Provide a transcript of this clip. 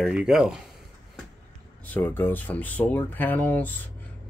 There you go. So it goes from solar panels.